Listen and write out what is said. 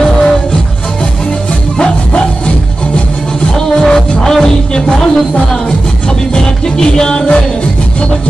ओ साड़ी के बाल सा कभी मैच किया रे।